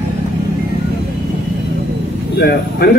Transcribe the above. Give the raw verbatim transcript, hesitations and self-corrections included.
இந்த.